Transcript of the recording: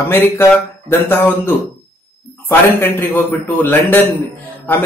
ಅಮೆರಿಕಾದಂತಹ ಒಂದು ಫಾರಿನ್ ಕಂಟ್ರಿಗೆ ಹೋಗ್ಬಿಟ್ಟು ಲಂಡನ್, ಆಮೇಲೆ.